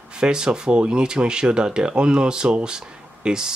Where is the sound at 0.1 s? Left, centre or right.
Centre.